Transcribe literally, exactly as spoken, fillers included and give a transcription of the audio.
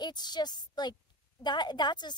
it's just like that that's as